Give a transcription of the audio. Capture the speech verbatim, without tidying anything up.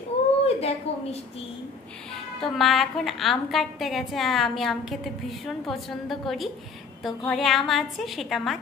ওই দেখো মিষ্টি। তো মা এখন আম কাটতে গেছে। আমি আম খেতে ভীষণ পছন্দ করি, তো ঘরে আম আছে, সেটা মা।